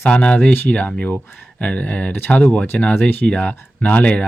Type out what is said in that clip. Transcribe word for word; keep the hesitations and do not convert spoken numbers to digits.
စာနာစိတ်ရှိတာမျိုးအဲအဲတခြားသူပေါ်ကြင်နာစိတ်ရှိတာနားလည်တာ။